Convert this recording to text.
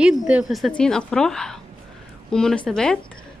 فساتين افراح ومناسبات.